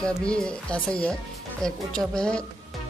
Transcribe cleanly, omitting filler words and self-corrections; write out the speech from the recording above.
का भी ऐसा ही है, एक ऊंचा पे है।